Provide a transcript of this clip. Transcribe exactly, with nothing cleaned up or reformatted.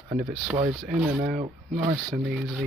And if it slides in and out nice and easy.